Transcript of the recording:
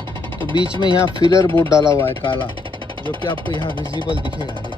तो बीच में यहाँ फिलर बोर्ड डाला हुआ है काला, जो कि आपको यहाँ विजिबल दिखेगा।